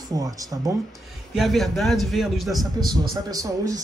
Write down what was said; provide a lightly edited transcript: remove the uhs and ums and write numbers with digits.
Forte, tá bom? E a verdade veio à luz dessa pessoa. Essa pessoa hoje